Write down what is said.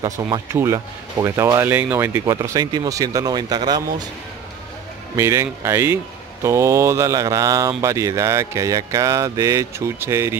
Estas son más chulas porque esta vale en 94 céntimos, 190 gramos. Miren ahí toda la gran variedad que hay acá de chuchería.